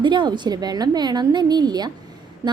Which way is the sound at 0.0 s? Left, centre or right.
Centre.